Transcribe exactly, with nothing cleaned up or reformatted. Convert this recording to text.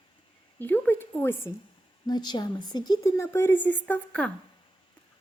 Любить осінь ночами сидіти на березі ставка.